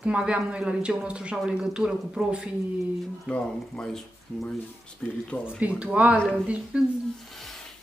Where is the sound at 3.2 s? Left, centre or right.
Centre.